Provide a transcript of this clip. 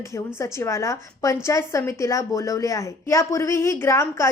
घेऊन सचिवाला पंचायत समितीला बोलवले आहे. यापूर्वीही ग्राम.